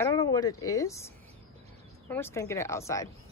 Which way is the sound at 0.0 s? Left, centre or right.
Centre.